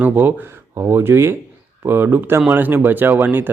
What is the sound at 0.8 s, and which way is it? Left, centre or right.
Speech, right.